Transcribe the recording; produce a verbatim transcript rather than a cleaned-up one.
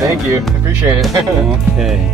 Thank you. Appreciate it. Okay.